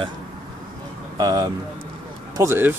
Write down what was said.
Positive.